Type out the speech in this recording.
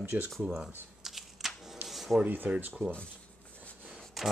Just Koolance. 40 thirds Koolance.